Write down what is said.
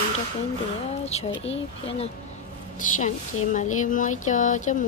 Cho cái đĩa chơi ít phía nè. Sẵn chị mà đi mua cho.